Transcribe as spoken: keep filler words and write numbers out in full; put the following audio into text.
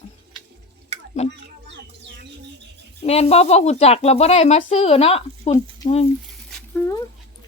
มัน แม่นบ่บ่ฮู้จักแล้วบ่ได้มาซื้อเนาะคุณอืม